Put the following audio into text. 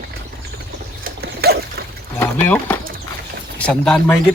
Dami oh. 100 mahigit.